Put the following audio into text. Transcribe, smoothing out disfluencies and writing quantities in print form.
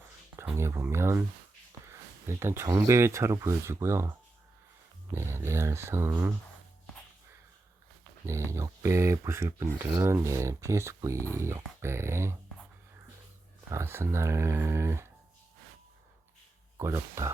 정해보면 일단 정배회차로 보여지고요. 네, 레알 승. 네, 역배 보실 분들은 네, PSV 역배, 아스날 꺼졌다.